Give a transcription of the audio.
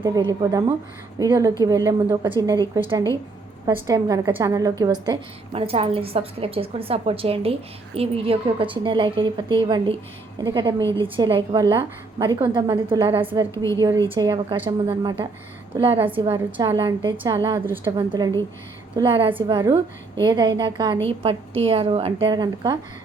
వెళ్ళిపోదాము. వీడియోలోకి వెళ్ళే ముందు ఒక చిన్న రిక్వెస్ట్ అండి. ఫస్ట్ టైం కనుక ఛానల్లోకి వస్తే మన ఛానల్ని సబ్స్క్రైబ్ చేసుకుని సపోర్ట్ చేయండి. ఈ వీడియోకి ఒక చిన్న లైక్ అయితే ఇవ్వండి. ఎందుకంటే మీరు ఇచ్చే లైక్ వల్ల మరికొంతమంది తులారాశి వారికి వీడియో రీచ్ అయ్యే అవకాశం ఉందన్నమాట. తులారాశి వారు చాలా అంటే చాలా అదృష్టవంతులండి. తులారాశి వారు ఏదైనా కానీ పట్టారు అంటే కనుక.